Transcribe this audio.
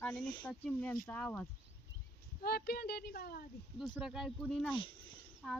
आणि नुसता चिमण्यांचा आवाज, दुसरं काय कुणी नाही.